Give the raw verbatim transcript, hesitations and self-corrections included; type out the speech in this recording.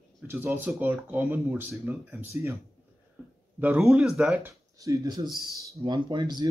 which is also called common mode signal M C M. The rule is that, see, this is one point zero.